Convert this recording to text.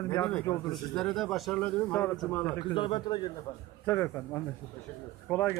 Ne demek? Yardımcı olduğunuz için. Sizlere de başarılar diliyorum. Hayırlı Sağ olun efendim. cumalar. Teşekkür ederim. Kızlarbat'ta gelin efendim. Tabii efendim, anlaşıldı. Teşekkür ederim. Kolay gelsin.